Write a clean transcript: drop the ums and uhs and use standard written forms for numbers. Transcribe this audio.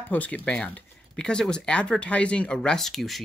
Post get banned? Because it was advertising a rescue she